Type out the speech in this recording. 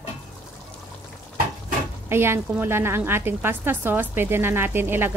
Ayan, kumulo na ang ating pasta sauce. Pwede na natin ilagay.